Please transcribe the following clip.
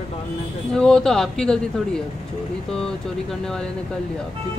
डालने के। नहीं, वो तो आपकी गलती थोड़ी है, चोरी तो चोरी करने वाले ने कर लिया, आपकी।